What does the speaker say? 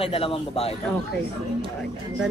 Ay, dalawang babae ito. Okay po. Ayan.